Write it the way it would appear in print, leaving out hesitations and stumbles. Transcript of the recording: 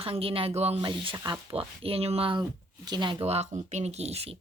Kang ginagawang mali sa kapwa. Yan yung mga ginagawa kong pinag-iisip.